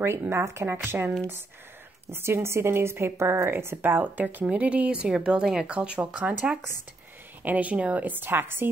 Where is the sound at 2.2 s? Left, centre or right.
Right.